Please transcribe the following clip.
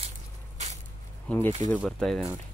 ಹಿಂಗೆ ಚಿಗುರು ಬರ್ತಾ ಇದೆ ನೋಡಿ.